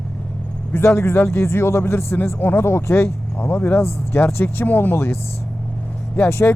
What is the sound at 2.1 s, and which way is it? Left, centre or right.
Speech, left.